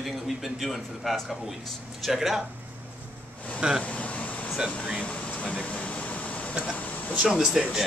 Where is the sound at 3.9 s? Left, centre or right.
Left.